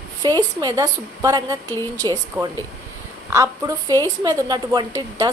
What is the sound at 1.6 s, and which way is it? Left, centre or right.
Speech, centre.